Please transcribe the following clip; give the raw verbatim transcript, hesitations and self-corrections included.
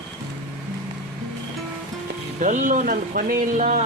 Dull ನನ್ನ ಕೊನೆ ಇಲ್ಲ.